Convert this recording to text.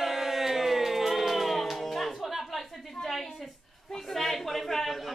Oh, that's what that bloke said the other day. He says, I said whatever I